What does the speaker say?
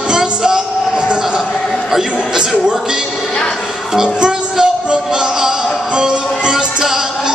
First love, is it working? My first love broke my heart for the first time.